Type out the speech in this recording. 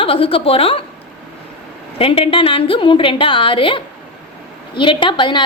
வகுக்க போகிறோம். 2 2 4, 3 2 6, இரட்டா 16.